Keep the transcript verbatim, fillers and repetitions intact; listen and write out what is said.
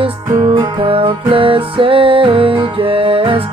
Through countless ages.